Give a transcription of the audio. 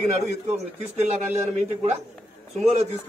నాడు తీసుకెళ్ళినారా లేదా మీ ఇంటికి కూడా సుమోలో తీసుకు.